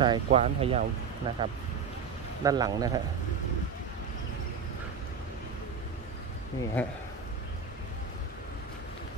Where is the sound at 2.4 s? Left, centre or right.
Centre.